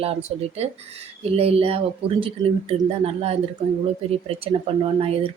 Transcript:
சொல்லிட்டு, இல்லை இல்லை அவள் புரிஞ்சுக்கின்னு விட்டுருந்தா நல்லா இருந்திருக்கும், இவ்வளோ பெரிய பிரச்சனை பண்ணுவான்னு நான்.